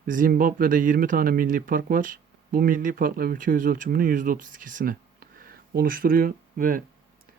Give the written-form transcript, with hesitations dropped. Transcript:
Zimbabwe'de 20 tane milli park var. Bu milli parklar ülke yüzölçümünün %32'sini oluşturuyor ve